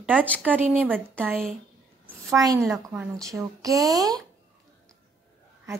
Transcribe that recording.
Touch કરીને બધાએ fine લખવાનું છે, ઓકે?